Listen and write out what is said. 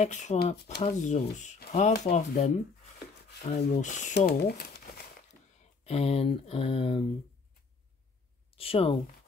Extra puzzles. Half of them I will solve, and so.